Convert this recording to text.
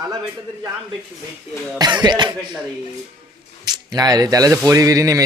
मला भेटलं तरी जाम भेटला रे. नाही रे, त्याला तर पोरी बिरीने.